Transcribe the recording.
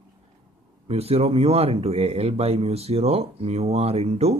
Mu 0 mu r into A, L by mu 0 mu r into.